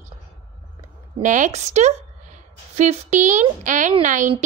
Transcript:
Next 15 and 19.